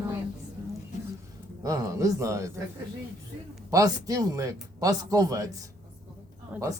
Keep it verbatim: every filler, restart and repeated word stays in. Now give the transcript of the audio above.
Ага, не знаєте. Пасківник, пасковець.